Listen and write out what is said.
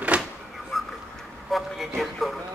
Odjedzie z toru.